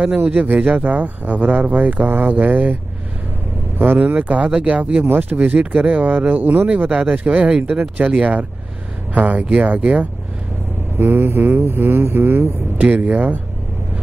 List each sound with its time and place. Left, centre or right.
0.2 s speech: right
4.0 s speech: right
7.1 s speech: right
8.1 s speech: right
11.0 s speech: right
12.8 s speech: right